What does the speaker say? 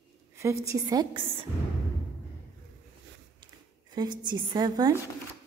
56, 57.